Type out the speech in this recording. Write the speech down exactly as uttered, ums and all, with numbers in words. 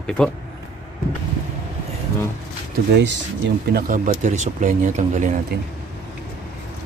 Okay po. Ito guys, yung pinaka battery supply niya, tanggalin natin.